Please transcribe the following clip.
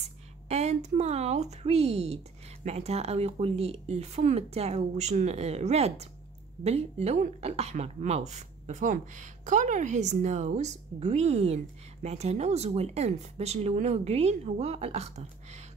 And mouth red، معناتها أو يقول لي الفم تاعو وش red، باللون الأحمر mouth، مفهوم؟ Color his nose green، معناتها nose هو الأنف، باش نلونه green هو الأخضر.